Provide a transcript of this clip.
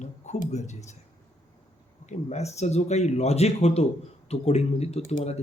खूप गरजेचं आहे. ओके, मॅथ्सचा जो काही लॉजिक होतो तो कोडिंगमध्ये तो तुम्हाला.